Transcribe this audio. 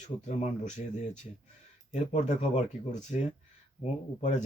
সূত্রের মান বসিয়ে দিয়েছি। এরপর দেখো আবার কি করছি, উপরে।